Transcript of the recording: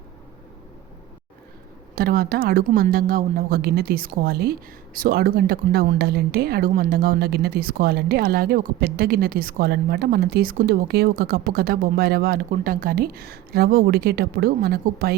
తర్వాత అడుగు మందంగా ఉన్న ఒక గిన్నె తీసుకోవాలి. సో అడుగు అంటకుండా ఉండాలంటే అడుగు మందంగా ఉన్న గిన్నె తీసుకోవాలండి. అలాగే ఒక పెద్ద గిన్నె తీసుకోవాలన్నమాట. మనం తీసుకుంది ఒకే ఒక కప్పు కదా బొంబాయి రవ్వ అనుకుంటాం, కానీ రవ్వ ఉడికేటప్పుడు మనకు పై